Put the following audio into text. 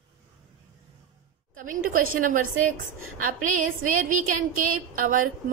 Coming to question number 6, a place where we can keep our